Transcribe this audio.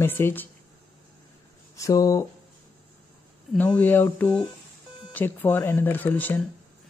Message. So now we have to check for another solution.